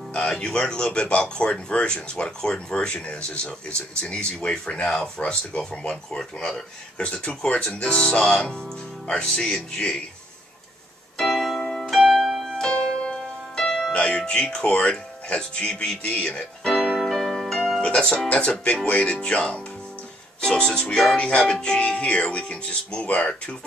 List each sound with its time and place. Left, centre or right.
0.2 s speech: centre
4.9 s speech: centre
5.2 s speech: left
11.1 s keyboard: centre
11.9 s music: centre
12.5 s music: centre
13.9 s speech: left
16.6 s music: centre
18.3 s speech: left